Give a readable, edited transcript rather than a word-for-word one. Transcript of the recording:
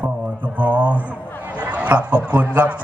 ก็ต้องขอกราบขอบคุณครับ